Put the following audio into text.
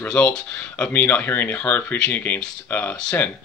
Result of me not hearing any hard preaching against sin.